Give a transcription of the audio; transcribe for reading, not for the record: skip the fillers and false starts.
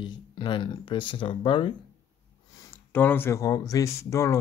9 percent of barrel. Dollar vase dollar.